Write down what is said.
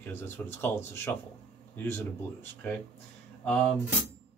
Because that's what it's called, it's a shuffle. You use it in blues, okay?